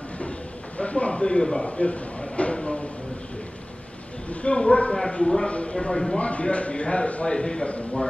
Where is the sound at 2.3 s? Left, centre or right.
Left.